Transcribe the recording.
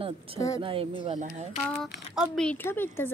अच्छा, इतना एमी वाला है। हाँ, और मीठा भी इतना।